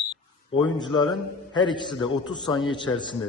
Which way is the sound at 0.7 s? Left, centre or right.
Centre.